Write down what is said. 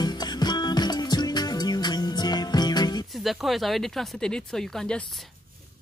This is the chorus. I already translated it, so you can just.